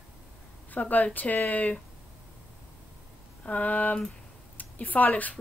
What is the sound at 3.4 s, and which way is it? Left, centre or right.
Speech, left.